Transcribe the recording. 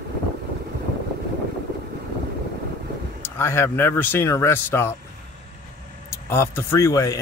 I have never seen a rest stop off the freeway.